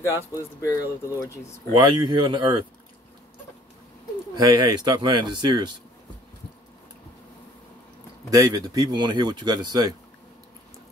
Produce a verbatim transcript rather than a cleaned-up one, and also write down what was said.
Gospel is the burial of the Lord Jesus Christ. Why are you here on the earth? Hey, hey, stop playing. This is serious. David, the people want to hear what you got to say.